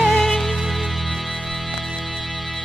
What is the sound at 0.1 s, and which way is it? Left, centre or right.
Music, centre.